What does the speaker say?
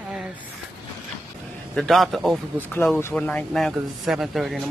The doctor office was closed for night now because it's 7:30 in the